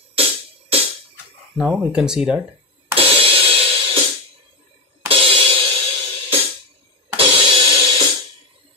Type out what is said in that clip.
Now you can see that.